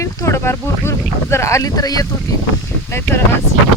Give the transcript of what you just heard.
थोडंफार भुरभुर जर आली तर येत होती, नाहीतर आज.